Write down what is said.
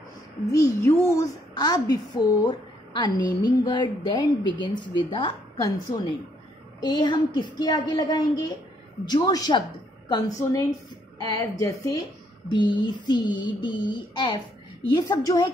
We use a before a naming word then begins with a consonant. A हम किसके आगे लगाएंगे? जो शब्द कंसोनेंट्स एज जैसे B, C, D, F, ये सब जो है।